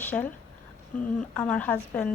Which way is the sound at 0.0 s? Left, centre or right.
Centre.